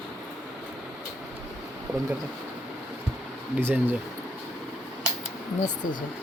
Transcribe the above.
બંધ કરતા. ડિઝાઇન છે. મસ્ત છે.